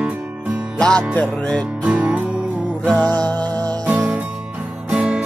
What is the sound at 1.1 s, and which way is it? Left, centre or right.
Music, left.